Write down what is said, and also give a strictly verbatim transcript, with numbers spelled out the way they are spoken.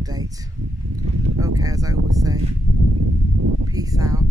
Date. Okay, as I always say, peace out.